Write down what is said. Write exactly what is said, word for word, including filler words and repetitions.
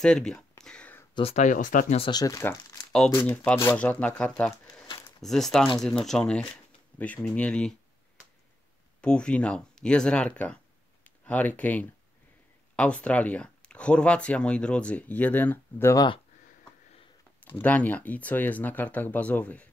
Serbia. Zostaje ostatnia saszetka. Oby nie wpadła żadna karta ze Stanów Zjednoczonych. Byśmy mieli półfinał. Jest rarka. Harry Kane. Australia. Chorwacja, moi drodzy. jeden dwa. Dania. I co jest na kartach bazowych?